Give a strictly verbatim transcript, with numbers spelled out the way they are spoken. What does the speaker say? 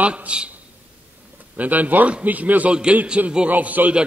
Wenn dein Wort nicht mehr soll gelten, worauf soll der